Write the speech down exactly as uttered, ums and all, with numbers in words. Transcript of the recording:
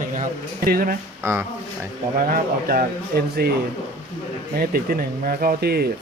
นะครับ N C ใช่ไหม อ่าไป ต่อไปนะครับออกจาก N C magnetic ที่ หนึ่ง มาเข้าที่